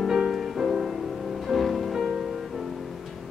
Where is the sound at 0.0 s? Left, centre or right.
Centre.